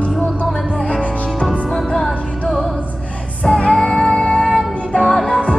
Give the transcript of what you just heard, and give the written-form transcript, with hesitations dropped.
を止めて一つまた一つ線に足らず。